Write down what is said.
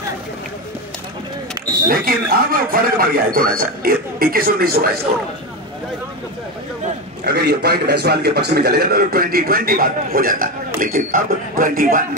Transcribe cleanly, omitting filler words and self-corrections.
लेकिन अब फर्क पड़ गया है थोड़ा सा, 21-19 हुआ स्कोर। अगर ये पॉइंट भैंसवाल के पक्ष में चले जाता तो 20-20 बात हो जाता, लेकिन अब 21।